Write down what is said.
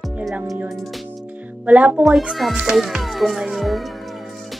Nyo lang yun. Wala pong example dito ngayon.